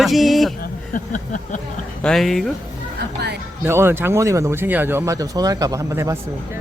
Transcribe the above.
아이고. 내가 오늘 장모님만 너무 챙겨가지고 엄마 좀 서운할까봐 한번 해봤습니다.